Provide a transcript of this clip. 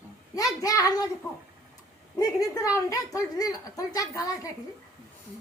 ఏ జయ హనుమతికో నీకు నిద్ర ఉంటే తొలిచాక గలాస్లోకి.